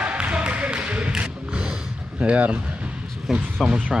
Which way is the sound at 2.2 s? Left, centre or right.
Right.